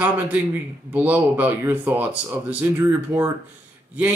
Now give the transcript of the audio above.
Commenting below about your thoughts of this injury report.